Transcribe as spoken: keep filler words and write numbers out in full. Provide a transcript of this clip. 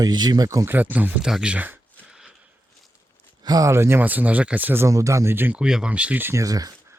I zimę konkretną także. Ale nie ma co narzekać, sezon udany. Dziękuję Wam ślicznie, że